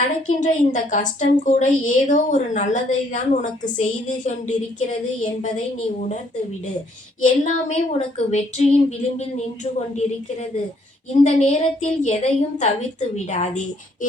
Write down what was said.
நடக்கின்ற இந்த கஷ்டம் கூட ஏதோ ஒரு நல்லதை தான் உனக்கு செய்து கொண்டிருக்கிறது என்பதை நீ உணர்ந்துவிடு. எல்லாமே உனக்கு வெற்றியின் விளிம்பில் நின்று கொண்டிருக்கிறது. இந்த நேரத்தில் எதையும் தவிர்த்து விடாதே.